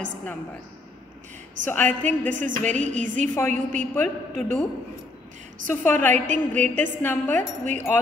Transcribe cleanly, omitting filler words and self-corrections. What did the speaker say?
Number. So I think this is very easy for you people to do. So for writing greatest number, we